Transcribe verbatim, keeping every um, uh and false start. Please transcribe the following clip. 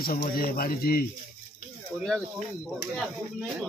ସବୁ ଅଛି ବାଡ଼ିଛି।